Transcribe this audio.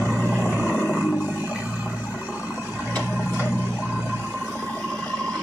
(no speech)